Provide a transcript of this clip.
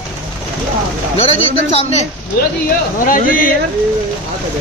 Nora जी एकदम सामने। Nora जी।